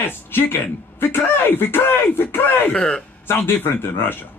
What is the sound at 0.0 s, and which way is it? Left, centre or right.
Speech, left.